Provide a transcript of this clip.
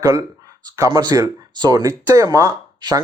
Commercial. So நிச்சயமாக.